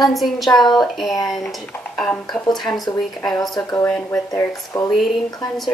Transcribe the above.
Cleansing gel, and a couple times a week I also go in with their exfoliating cleanser.